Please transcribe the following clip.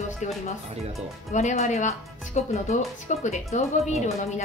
しております。ありがとう。我々は四国で道後ビールを飲みな